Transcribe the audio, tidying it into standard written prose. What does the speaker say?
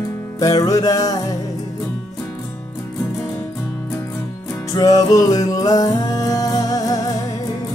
Paradise, traveling light.